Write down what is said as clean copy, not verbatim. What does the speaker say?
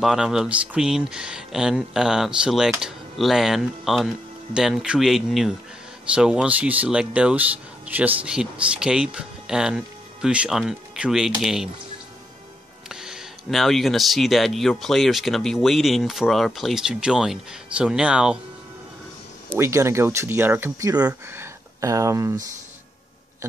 Bottom of the screen and select LAN on, then create new. So once you select those, just hit escape and push on create game. Now you're gonna see that your player is gonna be waiting for our place to join. So now we're gonna go to the other computer and